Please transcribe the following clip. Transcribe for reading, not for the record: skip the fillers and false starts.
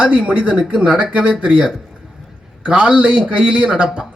பாதி மனிதனுக்கு நடக்கவே தெரியாது. கால்லையும் கையிலையும் நடப்பான்.